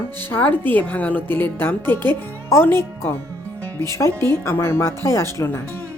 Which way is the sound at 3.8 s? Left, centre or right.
Left.